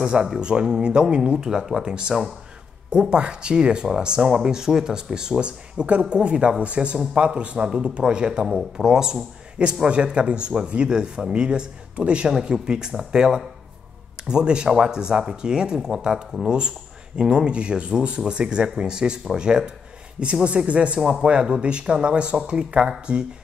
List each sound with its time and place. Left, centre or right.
0.0 s speech: right
1.4 s speech: centre
2.9 s speech: right
5.4 s speech: right
20.4 s speech: right